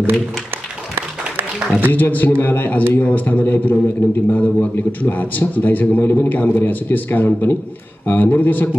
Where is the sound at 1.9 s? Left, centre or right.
Left.